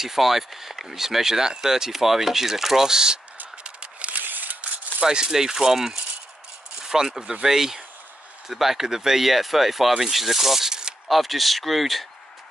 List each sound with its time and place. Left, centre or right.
0.0 s speech: centre
3.6 s a sound: right
4.2 s scissors: right
5.0 s speech: centre
11.1 s speech: centre